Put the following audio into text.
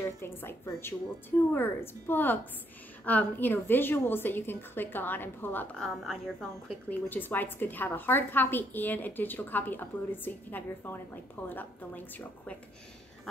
Things like virtual tours, books, you know, visuals that you can click on and pull up on your phone quickly, which is why it's good to have a hard copy and a digital copy uploaded so you can have your phone and like pull it up the links real quick.